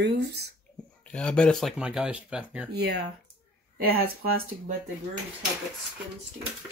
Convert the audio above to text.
Grooves. Yeah, I bet it's like my guy's Fafnir. Yeah. It has plastic, but the grooves help it spin steel.